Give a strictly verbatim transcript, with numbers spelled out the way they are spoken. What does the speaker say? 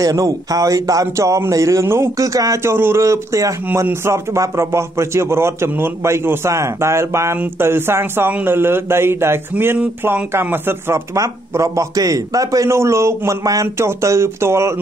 អនុ ហើយដើមចមនៃរឿងនោះគឺការចុះរុះរើផ្ទះមិនស្របច្បាប់របស់ប្រជាពលរដ្ឋចំនួនបីគ្រួសារ ដែលបានទៅសាងសង់នៅលើដីដែលគ្មានប្លង់កម្មសិទ្ធិស្របច្បាប់របស់គេ ដែលពេលនោះលោកមិនបានចុះទៅផ្ទាល់។